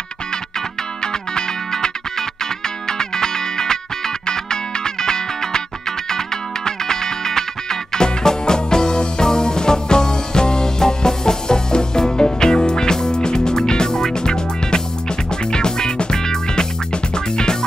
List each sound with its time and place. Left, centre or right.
1.7 s music: centre